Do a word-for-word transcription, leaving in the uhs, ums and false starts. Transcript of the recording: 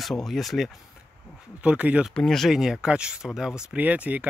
Если только идет понижение качества, да, восприятия и